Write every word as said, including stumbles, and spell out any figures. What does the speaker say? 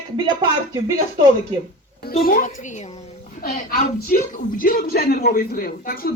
Біля парків, біля столиків. Тому, е, а в бджіл, в бджілок вже нервовий зрив. Так що.